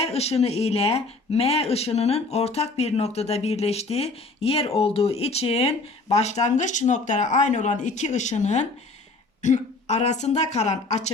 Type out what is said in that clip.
Işını ile M ışınının ortak bir noktada birleştiği yer olduğu için başlangıç noktaları aynı olan iki ışının arasında kalan açı.